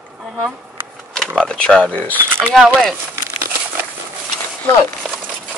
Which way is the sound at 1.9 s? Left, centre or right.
Right.